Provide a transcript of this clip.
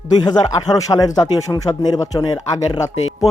2018 সালের জাতীয় সংসদ নির্বাচনের আগের রাতে।